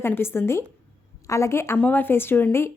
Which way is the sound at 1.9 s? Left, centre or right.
Left.